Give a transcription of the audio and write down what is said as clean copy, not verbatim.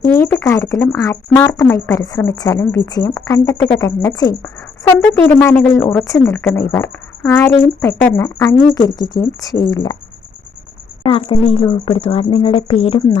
ഏത് കാര്യത്തിലും ആത്മാർത്ഥമായി പരിശ്രമിച്ചാലും വിജയം കണ്ടെത്തുക തന്നെ ചെയ്യും. സ്വന്തം തീരുമാനങ്ങളിൽ ഉറച്ചു നിൽക്കുന്ന ഇവർ ആരെയും പെട്ടെന്ന് അംഗീകരിക്കുകയും ചെയ്യില്ല. പ്രാർത്ഥനയിൽ ഉൾപ്പെടുത്തുവാൻ നിങ്ങളുടെ പേരും.